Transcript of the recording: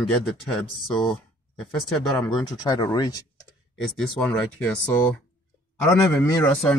Get the tabs. So the first tab that I'm going to try to reach is this one right here. So I don't have a mirror, so I'm